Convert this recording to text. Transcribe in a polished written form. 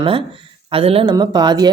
அதில் நம்ம பாதியாக.